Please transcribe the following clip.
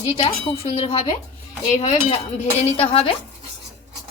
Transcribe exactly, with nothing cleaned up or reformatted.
সুজিটা খুব সুন্দরভাবে এইভাবে ভেজে নিতে হবে।